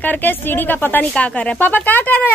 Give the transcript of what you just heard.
करके सीढ़ी का पता नहीं क्या कर रहे हैं। पापा क्या कर रहे हैं?